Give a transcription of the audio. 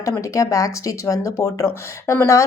ஆட்டோமேட்டிக்காக back stitch வந்து போட்டுரும். நம்ம.